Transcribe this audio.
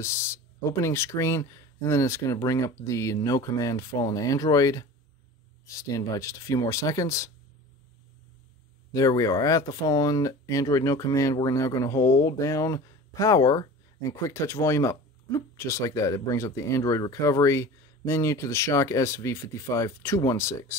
This opening screen, and then it's going to bring up the NoCommand Fallen Android. Stand by just a few more seconds. There we are at the Fallen Android No Command. We're now going to hold down power and quick touch volume up. Just like that. It brings up the Android recovery menu to the Shock SV55216.